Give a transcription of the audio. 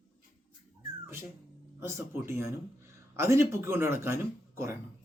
പക്ഷേ അത് സപ്പോർട്ട് ചെയ്യാനും അതിനെ പൊക്കിക്കൊണ്ട് നടക്കാനും കുറയണം.